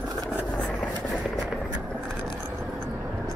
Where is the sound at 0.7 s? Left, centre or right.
Centre.